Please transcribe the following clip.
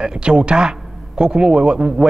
Kyauta ko kuma.